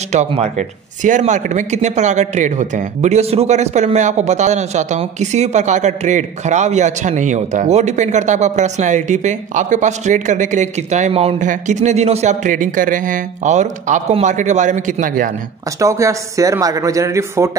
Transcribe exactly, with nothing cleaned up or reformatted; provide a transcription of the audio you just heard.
Stock market. Share market में कितने प्रकार का ट्रेड होते हैं? वीडियो शुरू करने से पहले मैं आपको बता देना चाहता हूँ, किसी भी प्रकार का ट्रेड खराब या अच्छा नहीं होता है। वो डिपेंड करता है आपका पर्सनैलिटी पे, आपके पास ट्रेड करने के लिए कितना अमाउंट है, कितने दिनों से आप ट्रेडिंग कर रहे हैं और आपको मार्केट के बारे में कितना ज्ञान है। स्टॉक या शेयर मार्केट में जनरली फोर।